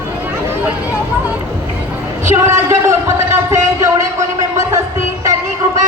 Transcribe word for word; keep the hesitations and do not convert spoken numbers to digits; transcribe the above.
शिवराज्य ढोल पथकाचे जेवढे कोणी मेंबर्स असतील, त्यांनी कृपया.